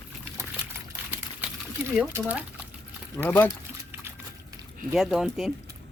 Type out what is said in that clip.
किती देऊ तुम्हाला? बघ. घ्या दोन तीन.